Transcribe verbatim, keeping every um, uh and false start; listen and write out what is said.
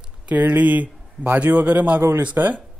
केळी, भाजी वगैरे मागवलीस काय?